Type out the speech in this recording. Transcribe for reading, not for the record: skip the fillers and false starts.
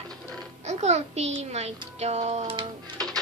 I'm gonna feed my dog.